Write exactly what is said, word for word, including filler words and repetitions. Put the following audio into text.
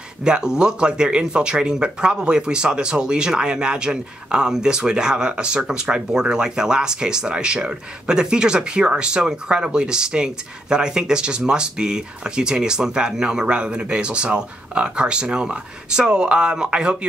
that look like they're infiltrating, but probably if we saw this whole lesion, I imagine um, this would have a, a circumscribed border like the last case that I showed. But the features up here are so incredibly distinct that I think this just must be a cutaneous lymphadenoma rather than a basal cell uh, carcinoma. So um, I hope you